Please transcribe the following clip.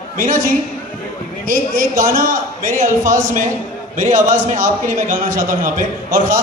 मीना जी, एक गाना मेरे अल्फाज में, मेरी आवाज़ में आपके लिए मैं गाना चाहता हूँ यहाँ पे, और ख़ास।